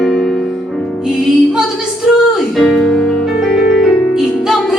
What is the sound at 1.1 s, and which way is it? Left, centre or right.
Music, centre.